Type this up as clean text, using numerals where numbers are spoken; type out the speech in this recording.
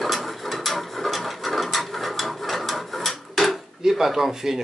И потом финиш.